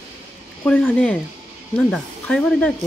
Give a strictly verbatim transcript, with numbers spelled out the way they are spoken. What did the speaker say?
これがね、なんだ、かいわれ大根。